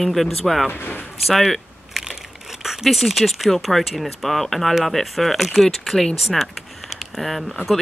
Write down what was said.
England as well. So this is just pure protein, this bar, and I love it for a good clean snack. I got